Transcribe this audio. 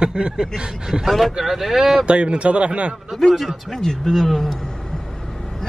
عليه. طيب ننتظر إحنا. من جد بدل.